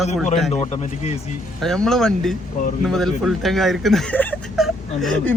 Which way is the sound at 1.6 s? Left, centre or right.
Centre.